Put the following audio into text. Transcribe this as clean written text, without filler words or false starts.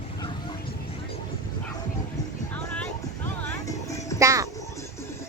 จ้า